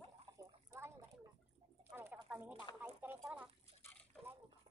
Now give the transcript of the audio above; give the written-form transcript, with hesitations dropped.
Hawakan mo ba muna? Ah, may isa pang pamingwit ah. Naka-experience naman ah.